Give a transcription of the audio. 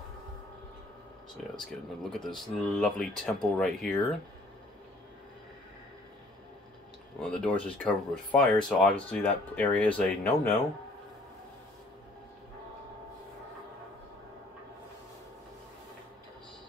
So yeah, let's get a look at this lovely temple right here. Well, the doors is covered with fire, so obviously that area is a no-no.